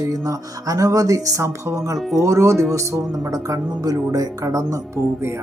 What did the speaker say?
ചെയ്യുന്ന അനവധി സംഭവങ്ങൾ ഓരോ ദിവസവും നമ്മുടെ കൺമുമ്പിലൂടെ കടന്നു പോവുകയാണ്.